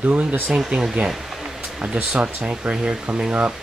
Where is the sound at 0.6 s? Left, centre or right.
Right.